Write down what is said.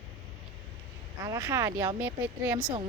เอาละค่ะ เดี๋ยวเมย์ไปเตรียมส่ง